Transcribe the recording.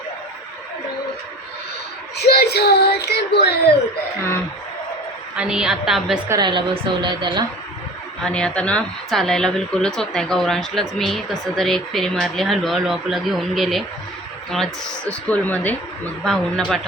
हां, आणि आत्ता अभ्यास करायला बसवलं आहे त्याला. आणि आता ना चालायला बिलकुलच होत नाही. गौरांशलाच मी कसं तरी एक फेरी मारली, हळूहळू आपलं घेऊन गेले आज स्कूलमध्ये. मग भाऊंना पाठव.